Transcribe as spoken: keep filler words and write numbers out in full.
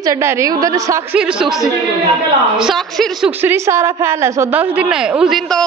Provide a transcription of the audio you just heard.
चढ़ा रही उधर साक्षी सुक्षी साक्षी सुक्षरी सारा फैल है सौदा उस दिन। उस दिन तो।